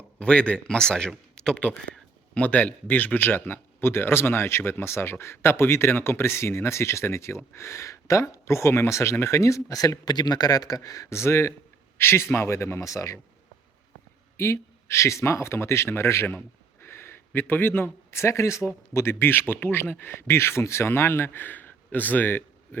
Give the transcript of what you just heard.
Види масажів. Тобто модель більш бюджетна буде розминаючий вид масажу та повітряно-компресійний на всі частини тіла. Та рухомий масажний механізм, подібна каретка, з шістьма видами масажу і шістьма автоматичними режимами. Відповідно, це крісло буде більш потужне, більш функціональне, з